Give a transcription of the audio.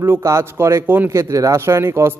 কাজ করে কোন ক্ষেত্রে? রাসায়নিক অস্ত্র।